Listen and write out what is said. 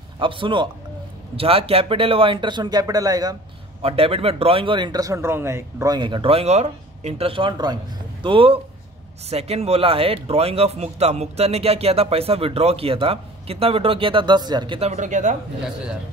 अब सुनो, जहाँ कैपिटल है वहाँ interest on capital आएगा और डेबिट में ड्राइंग और interest on drawing आएगा, ड्राइंग और interest on drawing. तो सेकंड बोला है ड्राइंग ऑफ मुक्ता। मुक्ता ने क्या किया था, पैसा विड्रॉ किया था। कितना विड्रॉ किया था, 10,000। कितना विड्रॉ किया था, 10,000।